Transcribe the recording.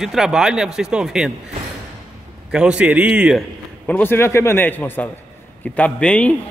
De trabalho, né? Vocês estão vendo. Carroceria. Quando você vê uma caminhonete, moçada, que tá bem